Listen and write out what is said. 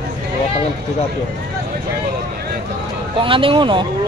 Potongan gede kabeh. Kok nganti ngono?